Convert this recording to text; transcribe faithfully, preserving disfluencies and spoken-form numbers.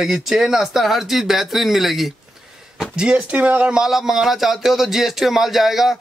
Chain अस्तर हर चीज बेहतरीन मिलेगी। G S T में अगर माल आप मंगाना चाहते हो तो G S T में माल जाएगा।